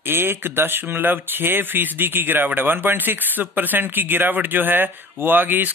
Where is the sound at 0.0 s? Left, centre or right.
Right.